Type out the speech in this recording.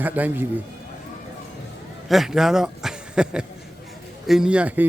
တိုင်းပြည်တွေ။အဲဒါတော့အိန္ဒိယဟိ။